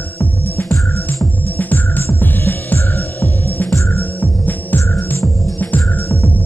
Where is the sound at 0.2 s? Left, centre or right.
Left.